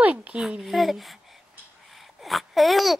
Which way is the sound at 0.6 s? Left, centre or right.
Centre.